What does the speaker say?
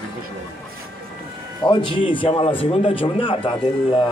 Oggi siamo alla seconda giornata del